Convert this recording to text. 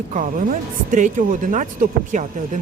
Цікавими з 3.11 по 5.11.